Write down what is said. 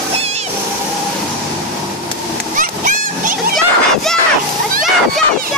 Let's go, Let's go, Jason!